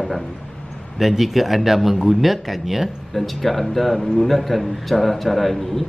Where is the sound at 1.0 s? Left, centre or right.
Centre.